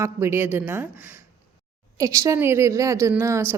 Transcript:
ಹಾಕ್ಬಿಡಿ ಅದನ್ನು. ಎಕ್ಸ್ಟ್ರಾ ನೀರಿದ್ದರೆ ಅದನ್ನು.